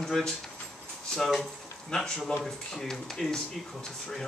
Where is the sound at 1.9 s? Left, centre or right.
Centre.